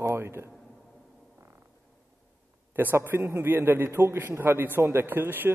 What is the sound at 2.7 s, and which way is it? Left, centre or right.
A man's voice, right.